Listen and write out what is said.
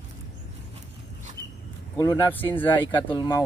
Kullu nafsin za'iqatul maut.